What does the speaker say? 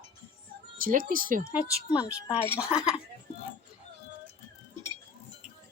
Çilek mi istiyor? Ha, çıkmamış pardon.